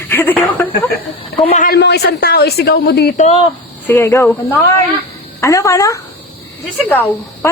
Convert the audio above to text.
Kung mahal mo ang isang tao, isigaw mo dito. Sige, go. Ganon. Ano, paano? Sisigaw.